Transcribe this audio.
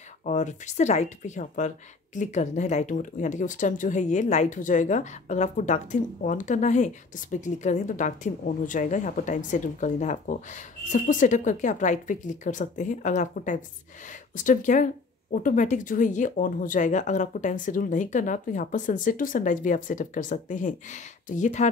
और फिर से राइट पे यहाँ पर क्लिक कर देना है लाइट मोड, यानी कि उस टाइम जो है ये लाइट हो जाएगा। अगर आपको dark theme on करना है तो इस पर क्लिक कर दें तो dark theme on हो जाएगा। यहाँ पर टाइम शेड्यूल कर देना है आपको। सब कुछ सेटअप करके आप राइट पे क्लिक कर सकते हैं। अगर आपको टाइम उस टाइम क्या ऑटोमेटिक जो है ये ऑन हो जाएगा। अगर आपको टाइम शेड्यूल नहीं करना तो यहाँ पर sunset to sunrise भी आप सेटअप कर सकते हैं। तो ये था।